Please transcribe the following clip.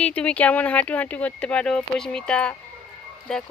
তুমি কেমন হাঁটু হাঁটু করতে পারো প্রস্মিতা, দেখো।